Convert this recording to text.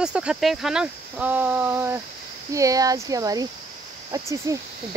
दोस्तों खाते हैं खाना, और ये है आज की हमारी अच्छी सी।